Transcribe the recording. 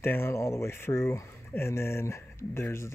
Down all the way through, and then there's